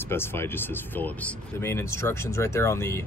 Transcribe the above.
Specified just as Philips. The main instructions right there on the